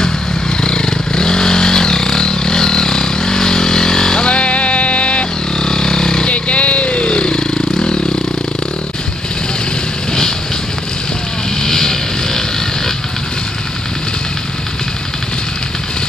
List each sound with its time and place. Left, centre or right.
0.6 s vehicle: centre
4.4 s music: left
5.6 s vehicle: centre
6.2 s vehicle: left
11.6 s vehicle: centre